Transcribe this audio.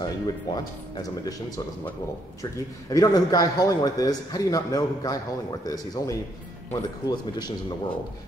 You would want as a magician, so it doesn't look a little tricky. If you don't know who Guy Hollingworth is, how do you not know who Guy Hollingworth is? He's only one of the coolest magicians in the world.